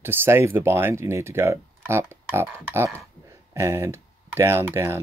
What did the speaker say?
To save the bind, you need to go up, up, up, and down, down,